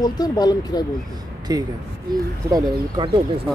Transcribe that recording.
बोलते हैं और बालम खीरा बोलते हैं। ठीक है। ये छोटा हो जाएगा, ये कांटे होते हैं इसमें।